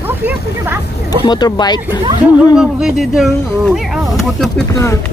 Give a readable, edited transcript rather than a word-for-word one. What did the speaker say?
Motorbike. Already there. Oh. Where? Oh. Put your feet.